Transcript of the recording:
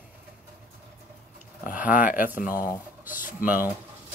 A high ethanol smell.